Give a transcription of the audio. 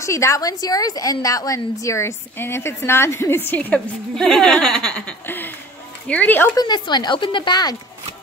Actually, that one's yours and that one's yours. And if it's not, then it's Jacob's. You already opened this one. Open the bag.